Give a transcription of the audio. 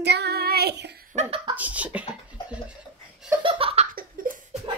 Die.